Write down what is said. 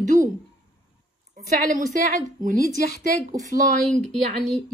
Do فعل مساعد، و need يحتاج، و flying يعني.